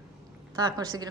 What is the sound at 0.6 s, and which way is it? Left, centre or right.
Speech, centre.